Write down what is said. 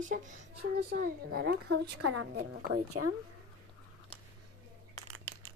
Şimdi son olarak havuç kalemlerimi koyacağım.